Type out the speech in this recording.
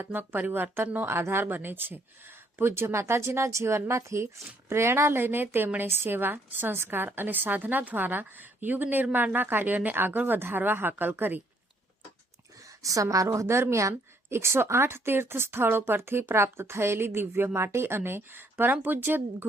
પરિવર્તનનો આધાર બને છે. પૂજ્ય માતાજીના જીવનમાંથી પ્રેરણા લઈને તેમણે સેવા, સંસ્કાર અને સાધના દ્વારા યુગ નિર્માણના કાર્યને આગળ વધારવા હાકલ કરી. સમારોહ દરમિયાન 108 તીર્થ સ્થળો પરથી પ્રાપ્ત થયેલી દિવ્ય માટી અને પરમ પૂજ્ય.